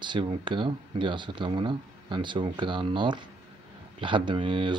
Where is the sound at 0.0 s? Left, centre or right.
Right.